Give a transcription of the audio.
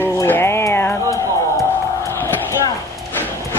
Yeah.